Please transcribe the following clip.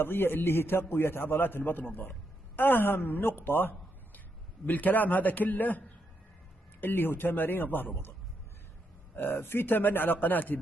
اللي هي تقوية عضلات البطن والظهر. أهم نقطة بالكلام هذا كله اللي هو تمارين الظهر والبطن. في تمارين على قناتي.